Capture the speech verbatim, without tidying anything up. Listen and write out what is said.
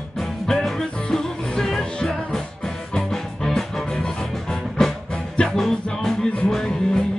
Very superstitious. Devil's on his way.